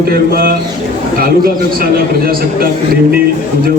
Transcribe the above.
13માં તાલુકા કક્ષાના પ્રજાસત્તાક દિનની ઉજવણી.